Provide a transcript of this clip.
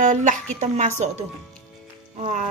Lah kito masok tu. Ha,